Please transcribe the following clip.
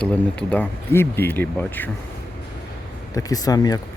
Але не туди. І білі бачу. Такі самі, як.